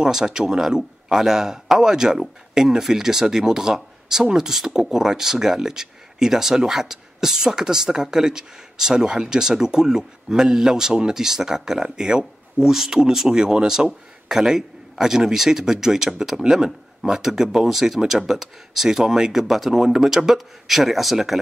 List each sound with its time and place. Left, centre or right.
0.0 s a man's voice: centre